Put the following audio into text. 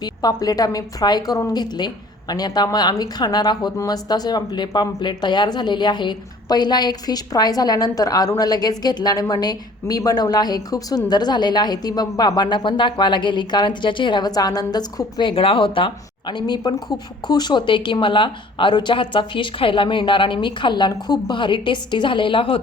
पापलेट आम्ही फ्राय करून घेतले आणि आता आम्ही खाणार आहोत. मस्त असे आपले पाम्पलेट तयार झालेले आहेत. पहिला एक फिश फ्राय झाल्यानंतर आरुण लगेच घेतला आणि म्हणे, मी बनवला आहे, खूप सुंदर झालेला आहे. ती मग बाबांना पण दाखवायला गेली, कारण तिच्या चेहऱ्यावरचा आनंदच खूप वेगळा होता. आणि मी पण खूप खुश होते की मला आरूच्या हातचा फिश खायला मिळणार आणि मी खाल्ला आणि खूप भारी टेस्टी झालेला होता.